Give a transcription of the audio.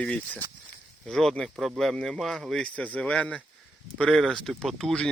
Дивіться, жодних проблем нема, листя зелене, прирости потужні.